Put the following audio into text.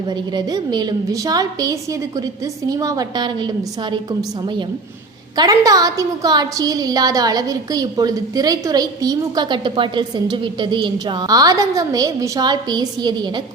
வருகிறது. மேலும் விஷால் பேசியது குறித்து சினிமா வட்டாரங்களிலும் விசாரிக்கும் சமயம், கடந்த அதிமுக ஆட்சியில் இல்லாத அளவிற்கு இப்பொழுது திரைத்துறை திமுக கட்டுப்பாட்டில் சென்றுவிட்டது என்ற ஆதங்கமே விஷால் பேசியது என.